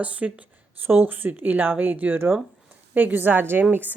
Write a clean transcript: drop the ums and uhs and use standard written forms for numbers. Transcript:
Süt, soğuk süt ilave ediyorum ve güzelce mikser.